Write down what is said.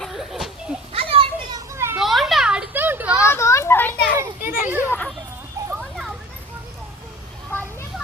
ദോണ്ട അടുത്തുണ്ട്.